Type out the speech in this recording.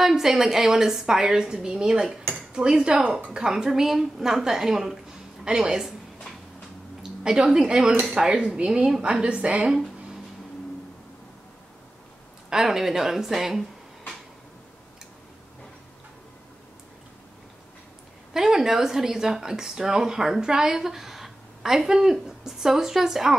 I'm saying like anyone aspires to be me, like please don't come for me. Not that anyone would, anyways, I don't think anyone aspires to be me. I'm just saying. I don't even know what I'm saying. If anyone knows how to use an external hard drive, I've been so stressed out.